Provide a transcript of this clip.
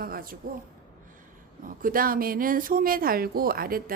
가지고 그 다음에는 소매 달고 아랫.